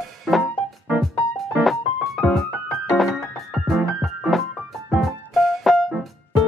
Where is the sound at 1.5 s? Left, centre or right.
Centre.